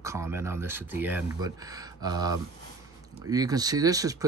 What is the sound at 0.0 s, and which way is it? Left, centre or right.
Speech, centre.